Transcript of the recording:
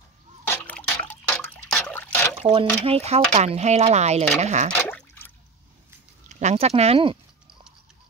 คนให้เข้ากันให้ละลายเลยนะคะ หลังจากนั้น